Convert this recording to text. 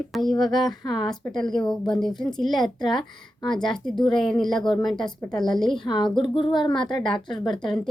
ಇವಾಗ ಹಾಸ್ಪಿಟಲ್ಗೆ ಹೋಗಿ ಬಂದ್ವಿ ಫ್ರೆಂಡ್ಸ್. ಇಲ್ಲೇ ಹತ್ರ, ಜಾಸ್ತಿ ದೂರ ಏನಿಲ್ಲ ಗೌರ್ಮೆಂಟ್ ಹಾಸ್ಪಿಟಲಲ್ಲಿ. ಗುರುವಾರ ಮಾತ್ರ ಡಾಕ್ಟರ್ ಬರ್ತಾರಂತೆ.